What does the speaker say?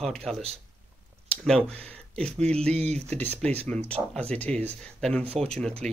Hard callus. Now, if we leave the displacement as it is, then unfortunately